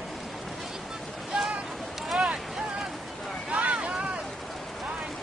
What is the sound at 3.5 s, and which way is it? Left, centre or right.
Boat, right.